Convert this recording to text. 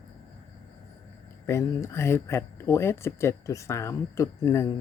เป็น iPad OS 17.3.1